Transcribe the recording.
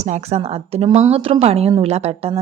സ്നാക്സാണ്. അതിന് മാത്രം പണിയൊന്നുമില്ല, പെട്ടെന്ന്.